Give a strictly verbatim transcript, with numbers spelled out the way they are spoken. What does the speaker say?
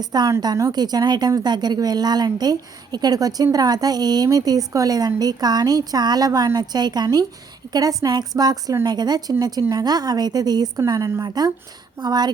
ఉంటాను kitchen items దగ్గరికి వెళ్ళాలంటే. ఇక్కడికి వచ్చిన తర్వాత ఏమీ తీసుకోలేదండి, కానీ చాలా బాగా నచ్చాయి. కానీ ఇక్కడ స్నాక్స్ బాక్సులు ఉన్నాయి కదా చిన్న చిన్నగా, అవి అయితే తీసుకున్నాను అనమాట. మా వారికి.